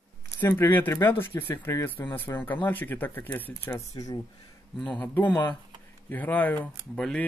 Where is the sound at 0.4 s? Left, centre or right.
Left.